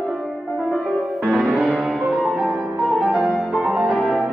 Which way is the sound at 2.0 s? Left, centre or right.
Centre.